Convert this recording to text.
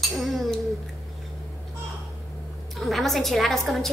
Vamos enchiladas con un chile.